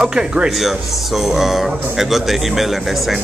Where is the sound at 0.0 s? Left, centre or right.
Centre.